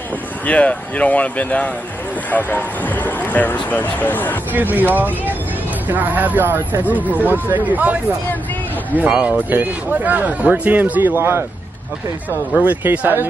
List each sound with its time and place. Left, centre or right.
0.5 s speech: centre
4.5 s a man's voice: right
9.1 s speech: centre
9.5 s a man's voice: right
12.5 s a man's voice: right